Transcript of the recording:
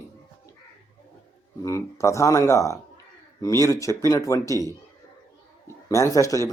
ప్రధానంగా మీరు చెప్పినటువంటి మేనిఫెస్టో చెప్పిన.